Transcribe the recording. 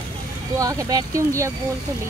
तो आके बैठ के होंगी, अब बोल तो ली।